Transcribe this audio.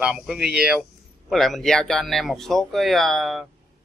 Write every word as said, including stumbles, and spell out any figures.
Làm một cái video với lại mình giao cho anh em một số cái uh,